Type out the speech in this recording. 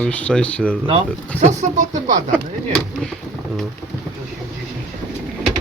Szczęście. No, co sobotę pada, no ja nie wiem. No. 8, 10.